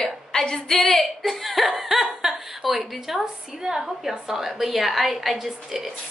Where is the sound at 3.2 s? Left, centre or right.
Centre.